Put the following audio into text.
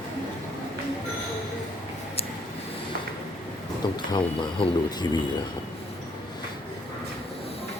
ต้องเข้ามาห้องดูทีวีแล้วครับ